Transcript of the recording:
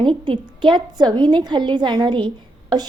आणि तितक्याच चवीने खाल्ली जाणारी अशी.